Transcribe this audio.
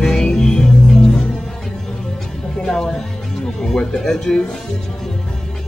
Okay, now what? You can wet the edges.